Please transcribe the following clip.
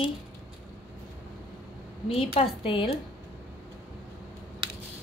Mi pastel.